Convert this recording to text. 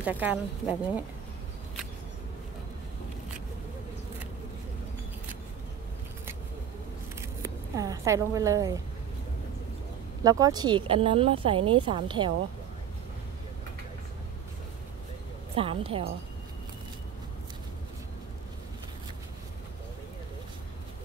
จากกันแบบนี้ ใส่ลงไปเลย แล้วก็ฉีกอันนั้นมาใส่นี่3แถว 3แถว